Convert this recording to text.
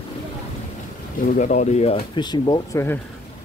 Here we got all the fishing boats right here.